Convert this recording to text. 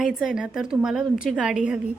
राहायचं आहे ना, तर तुम्हाला तुमची गाडी हवी.